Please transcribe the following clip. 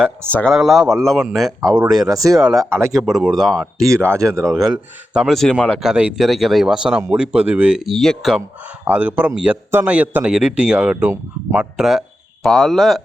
சகலகலா வல்லவன்னு அவருடைய ரசிகர்களால் அழைக்கப்படுபவர் தான் டி ராஜேந்தர் அவர்கள். தமிழ் சினிமாவில் கதை, திரைக்கதை, வசனம், ஒளிப்பதிவு, இயக்கம், அதுக்கப்புறம் எத்தனை எத்தனை எடிட்டிங் ஆகட்டும், மற்ற பல.